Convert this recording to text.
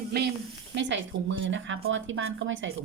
ไม่ใส่ถุงมือนะคะ เพราะว่าที่บ้านก็ไม่ใส่ถุง